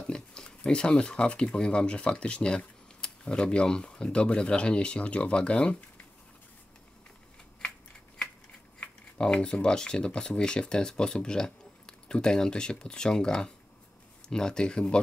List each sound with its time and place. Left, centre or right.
0.0 s speech: centre
8.7 s speech: centre